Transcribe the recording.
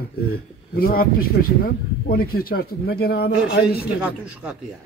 Bunu 65'inden 12 çarptığında gene ana Her şey iki katı, üç katı yani.